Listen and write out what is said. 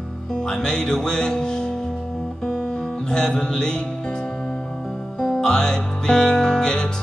I made a wish and heaven leaped. I'd been getting.